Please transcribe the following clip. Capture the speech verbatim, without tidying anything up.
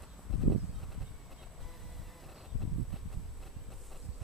(no speech)